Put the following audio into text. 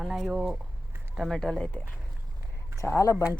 ఉన్నాయో టమాటాలు అయితే చాలా బంచ్.